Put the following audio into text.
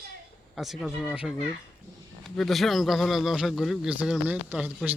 আজকে কথা বলা অসহায় গরিব। প্রিয় দর্শক, আমি কথা বলা অসহায় গরিব গৃহস্থের মেয়ে, তার সাথে।